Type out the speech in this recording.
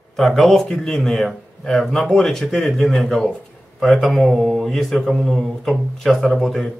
Так, головки длинные. В наборе 4 длинные головки. Поэтому, если кому, кто часто работает